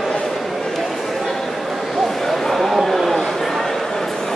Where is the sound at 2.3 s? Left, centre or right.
Centre.